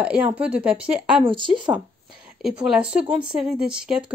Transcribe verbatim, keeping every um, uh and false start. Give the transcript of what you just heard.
Et un peu de papier à motif. Et pour la seconde série d'étiquettes que